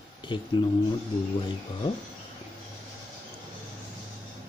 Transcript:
1 নঙত বহুৱাই পাওঁ।